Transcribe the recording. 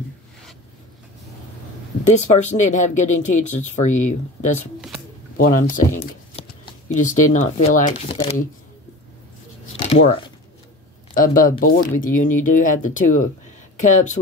This person did have good intentions for you. That's what I'm saying. You just did not feel like they were above board with you. And you do have the Two of Cups.